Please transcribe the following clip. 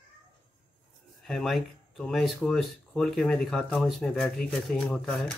है माइक। तो मैं इसको खोल के मैं दिखाता हूँ इसमें बैटरी कैसे इन होता है।